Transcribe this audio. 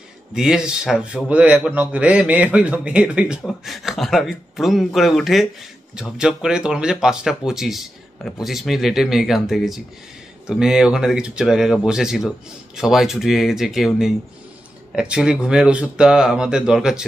দিয়ে বোধহয় একবার নক দিলে, মেয়ে রইলো, মেয়ে রইলো। আর আমি পুরুম করে উঠে ঝপঝপ করে, তখন বাজে 5:25, মানে 25 মিনিট লেটে মেয়েকে আনতে গেছি। তো মেয়ে ওখানে দেখি চুপচাপ একা একা বসেছিল, সবাই ছুটি হয়ে গেছে, কেউ নেই। অ্যাকচুয়ালি ঘুমের ওষুধটা আমাদের দরকার ছিল।